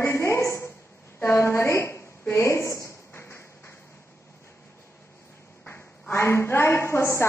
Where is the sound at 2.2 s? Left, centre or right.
Left.